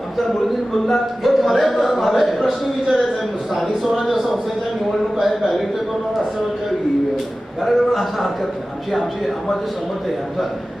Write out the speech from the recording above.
आमचा नुरुद्दीन मुल्ला. मला एक प्रश्न विचारायचा आहे. स्थानिक स्वराज्य संस्थेच्या निवडणूक आहे, बॅलेट पेपरवर असावं का EVM? बॅलेट असं हरकत नाही. आम्हाला संमत आहे आमचा.